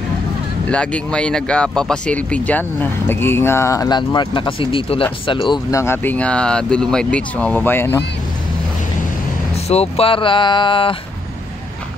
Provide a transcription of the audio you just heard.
Laging may nagpapaselfie dyan. Naging landmark na kasi dito sa loob ng ating Dolomite Beach, mga kababayan, no? So para